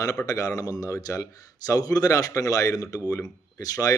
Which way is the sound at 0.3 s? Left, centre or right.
Left.